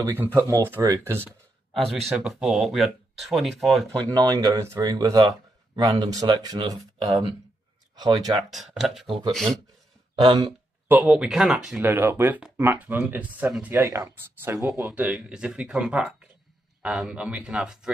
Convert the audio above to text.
We can put more through because, as we said before, we had 25.9 going through with our random selection of hijacked electrical equipment. But what we can actually load it up with, maximum, is 78 amps. So what we'll do is if we come back and we can have